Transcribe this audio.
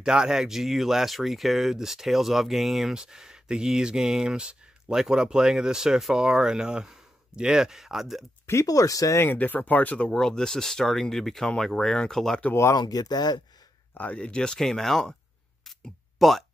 Dot Hack GU Last Recode, this Tales of games, the Ys games. Like what I'm playing of this so far, and yeah, people are saying in different parts of the world this is starting to become like rare and collectible. I don't get that. It just came out, but